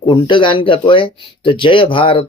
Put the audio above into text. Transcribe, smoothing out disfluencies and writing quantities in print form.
कोणतं गान गातोय? तर जय भारत.